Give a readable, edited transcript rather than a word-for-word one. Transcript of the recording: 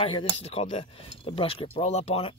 Right here, this is called the brush grip. Roll up on it.